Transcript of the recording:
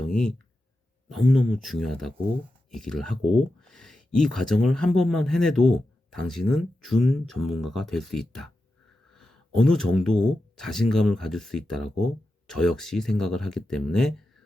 과정이 너무너무 중요하다고 얘기를 하고 이 과정을 한 번만 해내도 당신은 준 전문가가 될 수 있다. 어느 정도 자신감을 가질 수 있다라고 저 역시 생각을 하기 때문에.